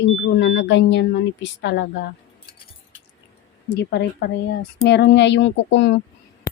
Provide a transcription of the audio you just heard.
Ingrown na ganyan manipis talaga. Hindi pare-parehas. Meron nga yung kukong.